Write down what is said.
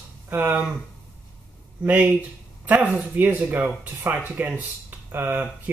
Made thousands of years ago to fight against